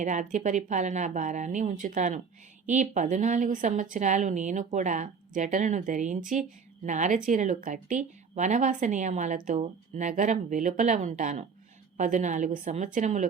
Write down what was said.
రాజ్య పరిపాలనా భారాన్ని ఉంచుతాను. ఈ 14 సంవత్సరాలు నేను కూడా జటలను ధరించి నారచీరలు కట్టి వనవాస నియమాలతో నగరం వెలుపల ఉంటాను. 14 సంవత్సరములు.